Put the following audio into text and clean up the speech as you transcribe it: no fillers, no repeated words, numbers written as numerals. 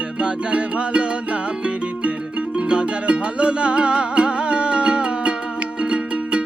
বাজার ভালো না, পীড়িতের বাজার ভালো না।